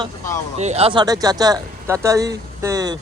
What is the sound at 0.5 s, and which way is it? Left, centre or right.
Speech, right.